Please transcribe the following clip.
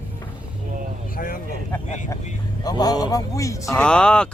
하얀 거. 어방 부위. 아.